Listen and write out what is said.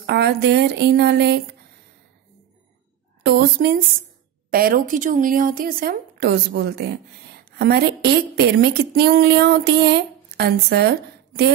Are there in a leg? Toes means पैरों की जो उंगलियां होती है उसे हम टोज बोलते हैं। हमारे एक पैर में कितनी उंगलियां होती हैं? Answer, there.